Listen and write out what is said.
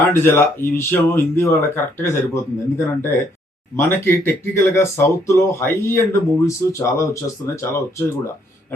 జలా ఈ విషయం హిందీ వాళ్ళకి కరెక్ట్గా సరిపోతుంది. ఎందుకనంటే మనకి టెక్నికల్గా సౌత్లో high end movies చాలా వచ్చేస్తున్నాయి, చాలా వచ్చాయి కూడా.